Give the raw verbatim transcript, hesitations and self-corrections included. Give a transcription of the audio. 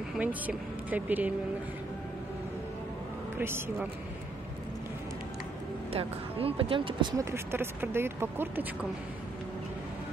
Мэнси для беременных. Красиво. Так, ну пойдемте посмотрим, что распродают по курточкам.